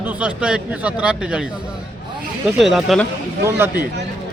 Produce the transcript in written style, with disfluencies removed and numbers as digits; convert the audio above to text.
67211748. कसं आहे दाताला? दोन दाती.